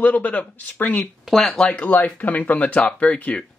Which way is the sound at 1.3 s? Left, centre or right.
Centre.